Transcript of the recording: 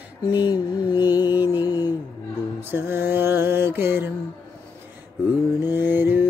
നീ നീന്തും സാഗരം ഉണരു.